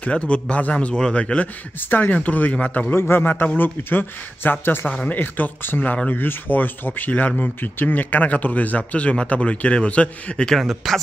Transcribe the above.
Bu bazamiz bo'ladi, akalar. Istalgan turdagi motoblok va motoblok uchun запчасть larini, ehtiyot qismlarini 100% topishinglar mumkin. Kimga qanaqa turdagi запчасть va motoblok kerak bo'lsa, ekranda past.